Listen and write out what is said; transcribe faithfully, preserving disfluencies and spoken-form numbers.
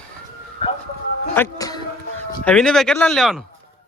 આ વિનયભાઈ, કેટલા લેવાનું?